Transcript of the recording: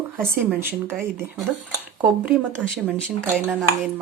ಹಸಿ ಮೆಣಸಿನ್ಕಾಯಿ ಇದೆ, ಹೌದಾ? ಕೊಬ್ಬರಿ ಮತ್ತು ಹಸಿ ಮೆಣಸಿನ್ಕಾಯಿನ ನಾನೇನು.